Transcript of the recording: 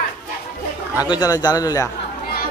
Aku jalan-jalan dulu ya.